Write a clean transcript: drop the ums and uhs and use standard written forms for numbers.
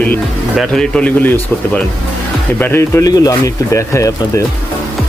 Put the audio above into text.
Battery ট্রলিগুলো use করতে পারেন। এই ব্যাটারি ট্রলিগুলো আমি একটু দেখাই আপনাদের।